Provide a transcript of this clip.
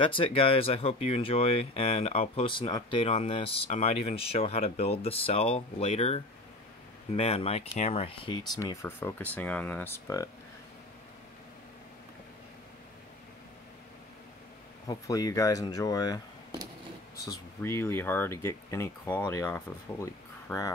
That's it, guys. I hope you enjoy, and I'll post an update on this. I might even show how to build the cell later. Man, my camera hates me for focusing on this, but hopefully you guys enjoy. This is really hard to get any quality off of. Holy crap.